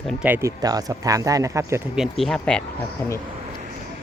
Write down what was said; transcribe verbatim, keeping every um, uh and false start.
สนใจติดต่อสอบถามได้นะครับ จดทะเบียนปี ห้าแปด ครับคันนี้